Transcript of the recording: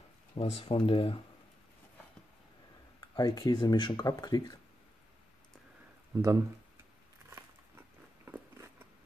Was von der Ei-Käse-Mischung abkriegt. Und dann.